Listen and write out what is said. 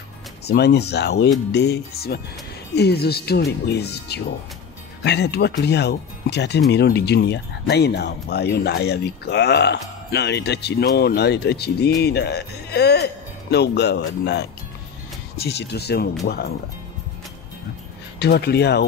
Simanyi zawedde, ezo story bwe zityo. Kati tuba tuli awo nti ate Mirundi Junior naye naavaayo n'ayabika, n'aleeta kino, n'aleeta kiri, n'ogamba bannange ki kituuse mu ggwanga. Tuba tuli awo.